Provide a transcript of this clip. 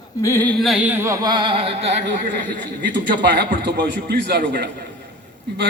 मी नाही बाबा दार उघडायची. मी तुमच्या पाया पडतो मावशी, प्लीज दार उघडा.